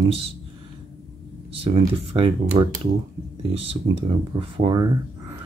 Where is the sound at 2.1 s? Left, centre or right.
Right.